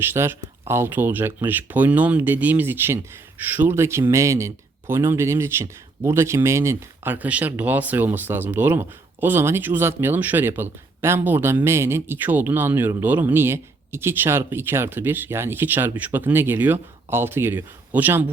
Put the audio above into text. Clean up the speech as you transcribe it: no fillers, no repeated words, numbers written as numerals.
Arkadaşlar 6 olacakmış. Polinom dediğimiz için şuradaki m'nin, polinom dediğimiz için buradaki m'nin arkadaşlar doğal sayı olması lazım. Doğru mu? O zaman hiç uzatmayalım, şöyle yapalım. Ben burada m'nin 2 olduğunu anlıyorum. Doğru mu? Niye? 2 çarpı 2 artı 1 yani 2 çarpı 3, bakın ne geliyor? 6 geliyor. Hocam.